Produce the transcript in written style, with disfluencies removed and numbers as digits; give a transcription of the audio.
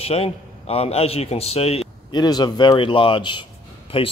Machine. As you can see, it is a very large piece.